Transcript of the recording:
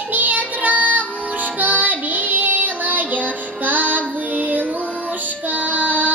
Не травушка белая, ковылушка.